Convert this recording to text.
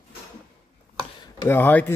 The height